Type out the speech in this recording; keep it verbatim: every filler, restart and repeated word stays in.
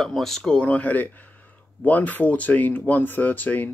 Up my score, and I had it one fourteen, one thirteen.